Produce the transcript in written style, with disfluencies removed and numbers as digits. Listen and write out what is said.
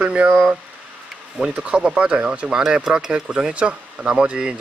풀면 모니터 커버 빠져요. 지금 안에 브라켓 고정했죠? 나머지.